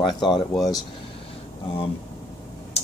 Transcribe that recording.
I thought it was.